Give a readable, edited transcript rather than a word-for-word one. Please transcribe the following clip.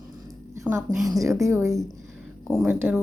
এখন আপনি যদি ওই কমেন্টের